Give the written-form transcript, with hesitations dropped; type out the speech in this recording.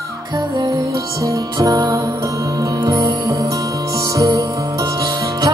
Colors and promises.